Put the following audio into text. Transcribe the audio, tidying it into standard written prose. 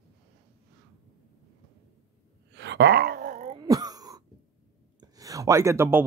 Oh! Why you got the bubble?